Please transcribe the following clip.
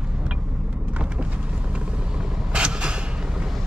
(no speech)